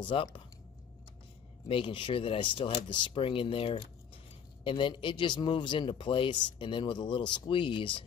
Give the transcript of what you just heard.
Up, making sure that I still have the spring in there, and then it just moves into place, and then with a little squeeze,